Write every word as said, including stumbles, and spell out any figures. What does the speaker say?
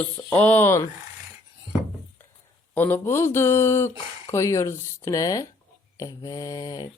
On. Onu bulduk. Koyuyoruz üstüne. Evet.